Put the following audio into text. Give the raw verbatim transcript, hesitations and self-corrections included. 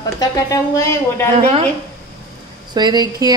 पत्ता कटा हुआ है वो डाल देंगे। सो ये देखिए।